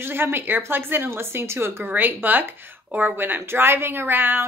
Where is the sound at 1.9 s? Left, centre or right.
Right.